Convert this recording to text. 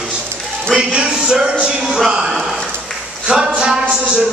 Reduce surging crime, cut taxes and